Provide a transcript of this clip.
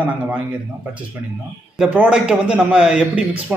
நாங்கள் வாங்கியிருந்தோம், பர்ச்சேஸ் பண்ணியிருந்தோம். இந்த ப்ராடக்ட்டை வந்து நம்ம எப்படி மிக்ஸ்